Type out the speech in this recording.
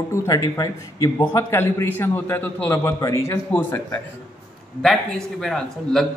To 35। ये बहुत calibration होता है तो थोड़ा बहुत वेरिएशन हो सकता है। That means कि मेरा आंसर लगभग।